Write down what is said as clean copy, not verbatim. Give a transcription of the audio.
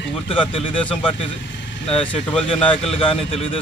పూర్తిగా తెలుగుదేశం పార్టీ శెట్టిబలిజ నాయకులు కానీ తెలుగుదేశం.